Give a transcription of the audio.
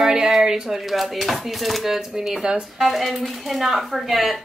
I already told you about these. These are the goods. We need those. And we cannot forget.